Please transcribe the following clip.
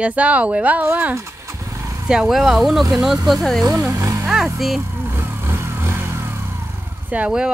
Ya estaba ahuevado, va. Se ahueva uno que no es cosa de uno. Ah, sí. Se ahueva.